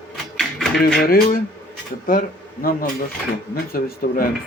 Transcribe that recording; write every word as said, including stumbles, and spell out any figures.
Приварили. Тепер нам треба що? Ми це відставляємо.